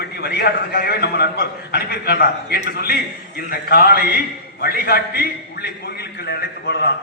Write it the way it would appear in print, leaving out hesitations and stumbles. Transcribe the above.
வழிகாட்டுறதுக்காகவே நம்ம நண்பர் அனுப்பியிருக்காண்டா என்று சொல்லி இந்த காளை வழிகாட்டி உள்ளே கோயிலுக்கு அழைத்து போறதான்.